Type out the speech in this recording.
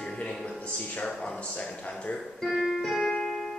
You're hitting with the C sharp on the second time through.